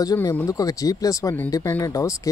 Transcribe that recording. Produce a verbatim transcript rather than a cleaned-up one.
రోజు మీ ముందుకు ఒక G plus one independent house.